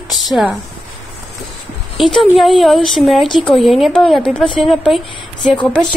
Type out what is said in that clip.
Ήταν μια η ώρα σήμερα και η οικογένεια Παυλαπίπα θέλει να πάει διακοπές.